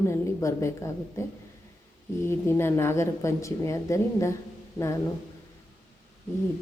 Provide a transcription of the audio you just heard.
ಬರಬೇಕಾಗುತ್ತೆ. ಈ ದಿನ ನಾಗರ ಪಂಚಮಿ ಆದ್ದರಿಂದ ನಾನು ಈ.